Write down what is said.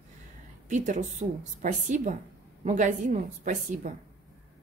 Питеру Су спасибо, магазину спасибо.